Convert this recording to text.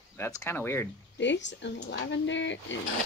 That's kind of weird. This and lavender and